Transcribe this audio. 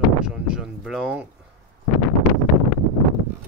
Jaune, jaune, jaune, blanc.